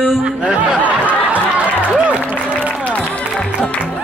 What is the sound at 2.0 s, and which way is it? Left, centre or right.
Music, right.